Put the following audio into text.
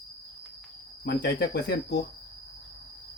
มั่นใจจักเปอร์เซ็นต์ปู